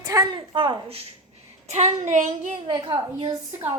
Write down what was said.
Ten rengi ve yazısı kaldı.